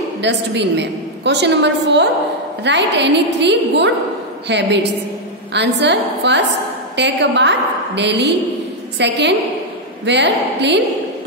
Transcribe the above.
Dustbin में। Question number 4, write any 3 good habits. Answer, first, take a bath daily. Second, wear clean.